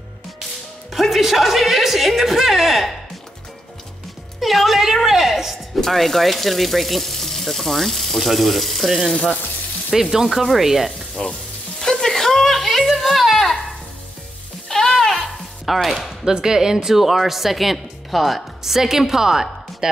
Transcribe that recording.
Put the sausages in the pan. Now let it rest. All right, Garlic's gonna be breaking the corn. What should I do with it? Put it in the pot. Babe, don't cover it yet. Oh. Put the corn in the pot. Ah. All right, let's get into our second pot. Second pot.